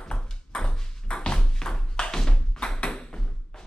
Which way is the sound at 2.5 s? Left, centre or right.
Left.